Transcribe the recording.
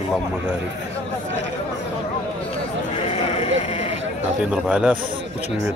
اللهم بارك. عطينا 4800.